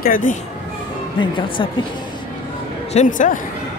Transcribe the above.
Regardez, une grande sapin. J'aime ça.